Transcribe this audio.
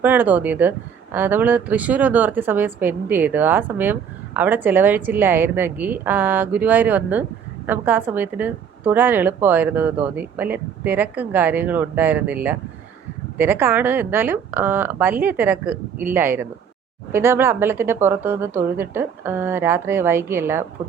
അപ്പോഴാണ് തോന്നിയത് നമ്മൾ തൃശ്ശൂർ ഒന്ന് കുറച്ച് സമയം സ്പെൻഡ് ചെയ്തു. ആ സമയം അവിടെ ചിലവഴിച്ചില്ലായിരുന്നെങ്കിൽ ഗുരുവായൂർ വന്ന് നമുക്ക് ആ സമയത്തിന് തൊഴാൻ എളുപ്പമായിരുന്നെന്ന് തോന്നി. വലിയ തിരക്കും കാര്യങ്ങളും ഉണ്ടായിരുന്നില്ല. തിരക്കാണ്, എന്നാലും വലിയ തിരക്ക് ഇല്ലായിരുന്നു. പിന്നെ നമ്മൾ അമ്പലത്തിന്റെ പുറത്ത് നിന്ന് തൊഴുതിട്ട് രാത്രി വൈകിയല്ല ഫുഡ്.